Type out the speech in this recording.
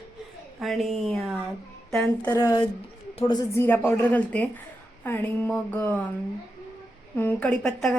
आणि त्यानंतर थोडंसं जिरा पावडर घालते आणि मग कढीपत्ता.